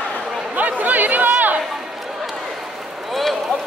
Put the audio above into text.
마이 들어 이리 와.